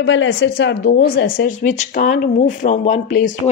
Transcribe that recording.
Assets are those assets which can't move from one place to